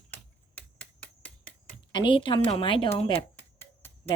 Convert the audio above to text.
อันนี้ทำหน่อไม้ดองแบบ